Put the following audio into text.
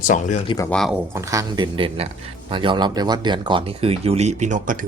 2 เรื่องที่แบบว่าโอ้ค่อนข้างเด่นๆแหละมายอมรับเลยว่าเดือนก่อนนี่คือยูริพี่นกก็ถือ